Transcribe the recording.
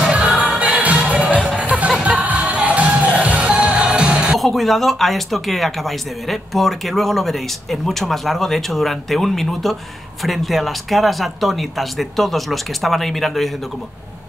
Ojo, cuidado a esto que acabáis de ver, ¿eh? Porque luego lo veréis en mucho más largo, de hecho durante un minuto, frente a las caras atónitas de todos los que estaban ahí mirando y diciendo como...